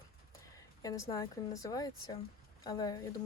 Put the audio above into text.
Я не знаю, як він називається, але я думаю,